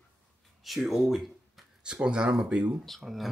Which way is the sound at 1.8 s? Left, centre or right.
Centre.